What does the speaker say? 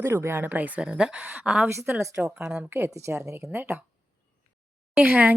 രൂപയാണ് പ്രൈസ് വരുന്നത്. ആവശ്യത്തിനുള്ള സ്റ്റോക്കാണ് നമുക്ക് എത്തിച്ചേർന്നിരിക്കുന്നത് കേട്ടോ. ഈ ഹാങ്.